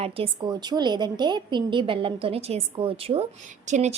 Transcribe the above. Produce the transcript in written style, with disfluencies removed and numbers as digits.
Add చేసుకోవచ్చు, లేదంటే పిండి బెల్లంతోనే చేసుకోవచ్చు. చిన్న.